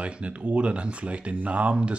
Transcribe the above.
Oder dann vielleicht den Namen des